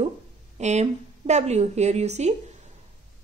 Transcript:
M, W. Here you see.